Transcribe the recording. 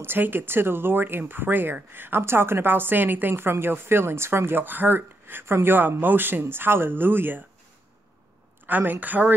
Take it to the Lord in prayer. I'm talking about say anything from your feelings, from your hurt, from your emotions. Hallelujah. I'm encouraging.